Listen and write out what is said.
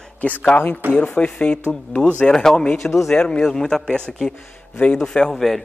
Que esse carro inteiro foi feito do zero, realmente do zero mesmo, muita peça aqui veio do ferro velho.